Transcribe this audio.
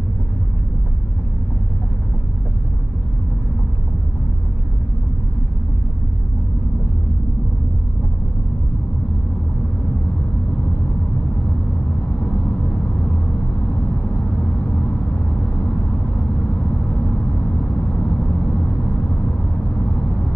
(no speech)